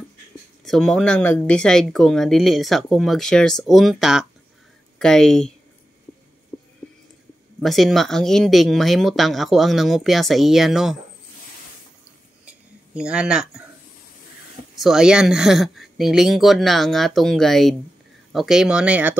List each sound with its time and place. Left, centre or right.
0.7 s speech: centre
7.6 s speech: centre
12.4 s a sound: centre
14.8 s speech: centre